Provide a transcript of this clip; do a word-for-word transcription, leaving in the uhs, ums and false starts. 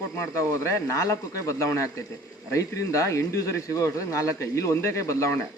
ಮಾಡ್ತಾ ಹೋದ್ರೆ ನಾಲ್ಕು ಕೈ ಬದಲಾವಣೆ ಆಗ್ತೈತೆ. ರೈತರಿಂದ ಎಂಡ್ ಯೂಸರಿಗೆ ಸಿಗೋ ಅಷ್ಟೊತ್ತಿಗೆ ನಾಲ್ಕು ಕೈ, ಇಲ್ಲಿ ಒಂದೇ ಕೈ ಬದಲಾವಣೆ.